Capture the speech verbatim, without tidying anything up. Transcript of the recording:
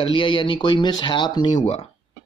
लिया, यानी कोई मिस हैप नहीं हुआ।